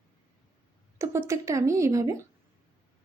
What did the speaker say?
তো প্রত্যেকটা আমি এইভাবে।